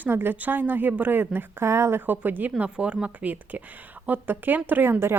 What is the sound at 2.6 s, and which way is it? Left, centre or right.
A woman's voice, centre.